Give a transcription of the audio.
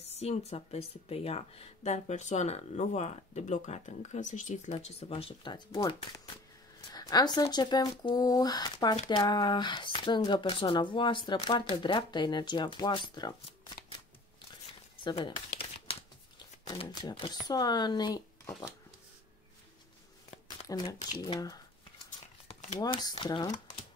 Simt să apese pe ea, dar persoana nu v-a deblocat încă, să știți la ce să vă așteptați. Bun. Am să începem cu partea stângă, persoana voastră, partea dreaptă, energia voastră. Să vedem. Energia persoanei. Opa. Energia voastră.